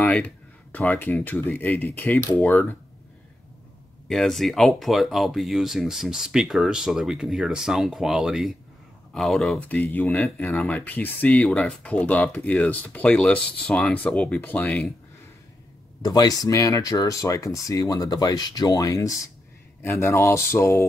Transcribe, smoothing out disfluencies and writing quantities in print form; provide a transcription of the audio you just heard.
Talking to the ADK board. As the output, I'll be using some speakers so that we can hear the sound quality out of the unit. And on my PC, what I've pulled up is the playlist songs that we'll be playing, device manager so I can see when the device joins, and then also